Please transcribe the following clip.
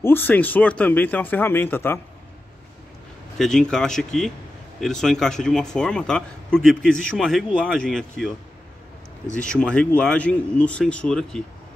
O sensor também tem uma ferramenta, tá? Que é de encaixe aqui. Ele só encaixa de uma forma, tá? Por quê? Porque existe uma regulagem aqui, ó. Existe uma regulagem no sensor aqui.